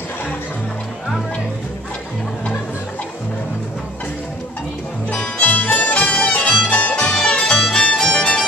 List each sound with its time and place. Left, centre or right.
5.1 s music: left
7.1 s music: centre